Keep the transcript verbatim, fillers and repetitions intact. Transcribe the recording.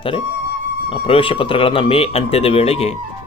ಪ್ರವೇಶ ಪತ್ರಗಳನ್ನು ಮೇ ಅಂತ್ಯದ ವೇಳೆಗೆ.